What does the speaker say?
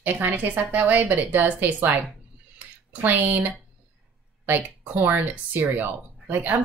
It kind of tastes like that way, but it does taste like plain, like corn cereal. Like, I'm